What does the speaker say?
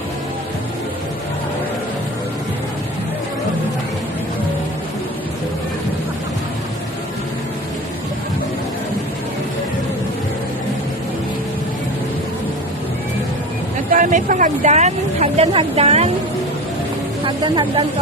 Ito ay may pahagdan. Hagdan-hagdan. Hagdan-hagdan.